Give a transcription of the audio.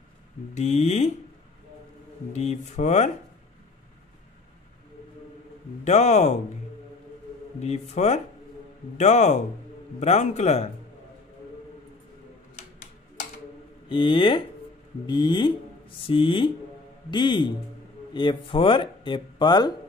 D, D for dog, D for dog, brown color. A, B, C, D. A for apple.